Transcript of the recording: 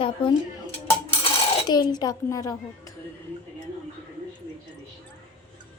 आपण तेल टाकणार आहोत.